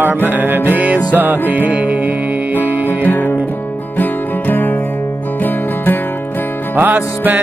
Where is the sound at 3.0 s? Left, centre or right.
Left.